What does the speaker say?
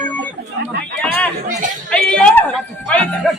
ஐயா, ஐயோ.